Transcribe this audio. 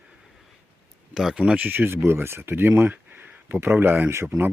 Так, вона чуть-чуть збилася. Тоді ми поправляємо, щоб вона.